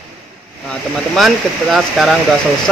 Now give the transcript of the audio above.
Nah, teman-teman, kita sekarang udah selesai.